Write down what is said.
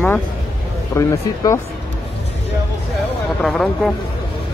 Más rinecitos. Otra Bronco.